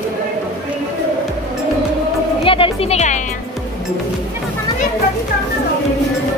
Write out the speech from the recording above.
Iya, dari sini kayaknya.